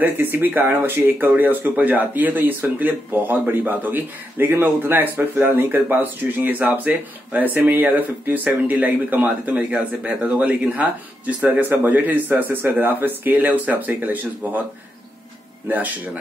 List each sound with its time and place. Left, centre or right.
0.0 s speech: right